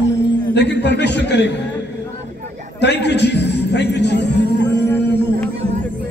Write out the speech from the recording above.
लेकिन परमेश्वर करेगा। Thank you Jesus, thank you Jesus.